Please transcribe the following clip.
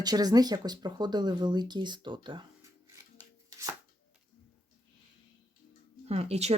Через них якось проходили великі істоти. І через